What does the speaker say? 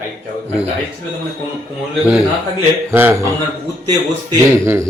Tight ছিল, মানে কোমর লেভেলে না থাকলে আপনার উঠতে বসতে।